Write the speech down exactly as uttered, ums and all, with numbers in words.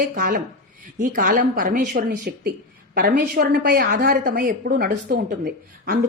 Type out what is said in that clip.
కాలం. ఈ కాలం పరమేశ్వరుని శక్తి. పరమేశ్వరునిపై ఆధారితమై ఎప్పుడూ నడుస్తూ ఉంటుంది. అందుకు.